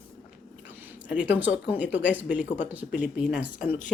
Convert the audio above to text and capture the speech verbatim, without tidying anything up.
At itong suot kong ito, guys, bili ko pa to sa Pilipinas. Ano siya?